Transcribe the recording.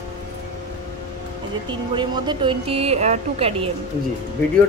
এই যে 3 ভরির মধ্যে 22 KDM। জি, ভিডিও।